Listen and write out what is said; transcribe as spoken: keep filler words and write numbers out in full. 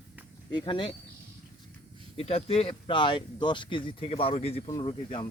এখানে এটাতে প্রায় দশ কেজি থেকে বারো কেজি, পনেরো কেজি আম।